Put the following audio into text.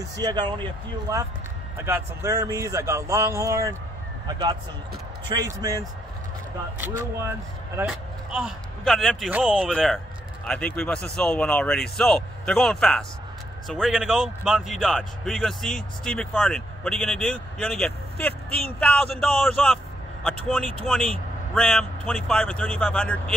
See, I got only a few left. I got some Laramies, I got Longhorn, I got some Tradesmans, I got blue ones, and we got an empty hole over there. I think we must have sold one already. So they're going fast. So where are you gonna go? Mountain View Dodge. Who are you gonna see? Steve McFarland. What are you gonna do? You're gonna get $15,000 off a 2020 Ram 25 or 3500.